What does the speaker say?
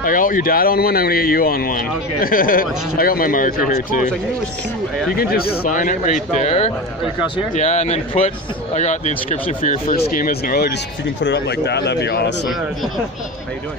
I got your dad on one, I'm gonna get you on one. Okay. I got my marker here too. You can just sign it right there. Right across here? Yeah, and then put, I got the inscription for your first game as an Oiler. Just if you can put it up like that, that'd be awesome. How you doing?